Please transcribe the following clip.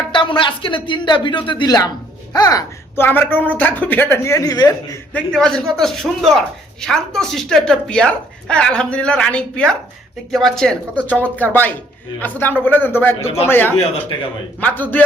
পেয়ারটা মনে হয় আজকে না তিনটা ভিডিওতে দিলাম। হ্যাঁ, তো আমার একটা অনুরোধ থাকবে, পেয়ারটা নিয়ে নিবেন। দেখতে পাচ্ছেন কত সুন্দর শান্ত শিষ্ট একটা পেয়ার। হ্যাঁ, আলহামদুলিল্লাহ রানিং পেয়ার। দেখতে পাচ্ছেন কত চমৎকার ভাই। আজকে দামটা বলে দেন তো ভাই একদম কমাইয়া। 2000 টাকা ভাই। মাত্র।